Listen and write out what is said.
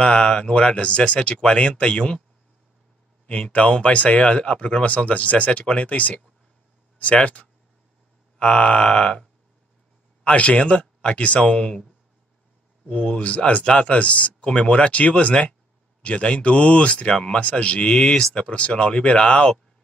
No horário das 17h41. Então vai sair a programação das 17h45, certo? A agenda, aqui são as datas comemorativas, né? Dia da Indústria, massagista, profissional liberal.